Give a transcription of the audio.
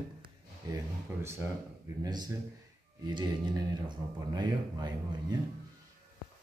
Nk'uko bisa bimeze, iriya nyine ni lavabo nayo mwayibonye.